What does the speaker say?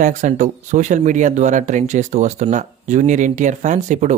అంటూ social media ద్వారా trend చేస్తూ వస్తున్న జూనియర్ ఎన్టీఆర్ ఫ్యాన్స్ ఇప్పుడు.